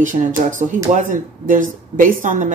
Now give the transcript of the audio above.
And drugs. So he wasn't, there's based on the